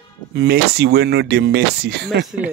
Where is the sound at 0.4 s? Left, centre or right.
Right.